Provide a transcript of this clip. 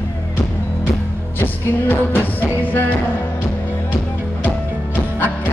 Diz que não precisa.